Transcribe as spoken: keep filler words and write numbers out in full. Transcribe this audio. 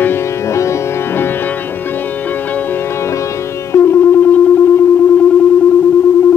(no speech)